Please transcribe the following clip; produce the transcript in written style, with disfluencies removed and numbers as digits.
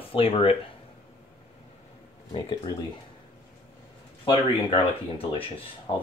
Flavor it, make it really buttery and garlicky and delicious. All